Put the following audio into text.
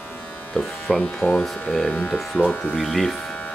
The front paws and the floor to relieve.